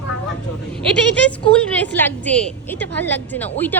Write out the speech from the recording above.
এটা এটা school dress লাগছে, এটা ভাল লাগছে না, ওইটা।